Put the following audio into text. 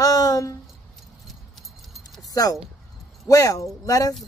Let us